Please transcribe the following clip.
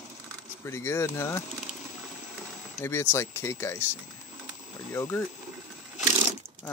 It's pretty good, huh? Maybe it's like cake icing or yogurt?